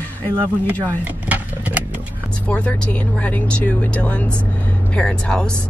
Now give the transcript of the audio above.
I love when you drive. It's 4:13. We're heading to Dylan's parents' house.